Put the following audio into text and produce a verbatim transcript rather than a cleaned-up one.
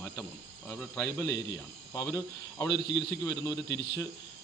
മാറ്റം വന്നു. അവിടെ ട്രൈബൽ ഏരിയയാണ്. അപ്പോൾ അവർ അവിടെ ഒരു ചികിത്സയ്ക്ക് വരുന്നവർ തിരിച്ച്.